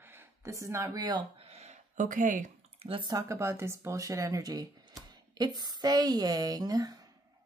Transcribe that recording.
This is not real. Okay, let's talk about this bullshit energy. It's saying,